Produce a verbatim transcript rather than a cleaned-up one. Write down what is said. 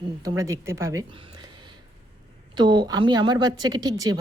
তোমরা দেখতে পাবে। তো আমি আমার বাচ্চাকে ঠিক যে।